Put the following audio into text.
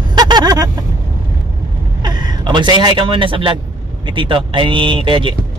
O, mag-say hi ka muna sa vlog ni Tito, ay ni Kuya G.